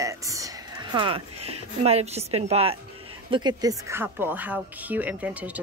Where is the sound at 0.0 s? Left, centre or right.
Centre.